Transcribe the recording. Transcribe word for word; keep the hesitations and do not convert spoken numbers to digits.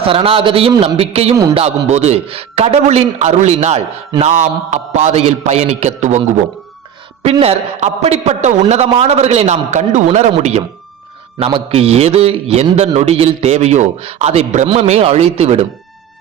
சரணாகதியும் நம்பிக்கையும் உண்டாகும் போது கடவுளின் அருளினால் நாம் அப்பாதையில் பயணிக்க துவங்குவோம். பின்னர் அப்படிப்பட்ட உன்னதமானவர்களை நாம் கண்டு உணர முடியும். நமக்கு எது எந்த நொடியில் தேவையோ அதை பிரம்மமே அழித்துவிடும்.